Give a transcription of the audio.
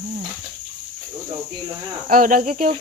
Daws kiag kiag.